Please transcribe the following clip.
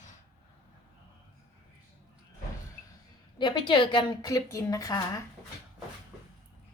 เดี๋ยวไปเจอกันคลิปกินนะคะ